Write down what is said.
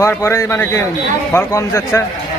হওয়ার পরেই মানে কি ফল কম যাচ্ছে।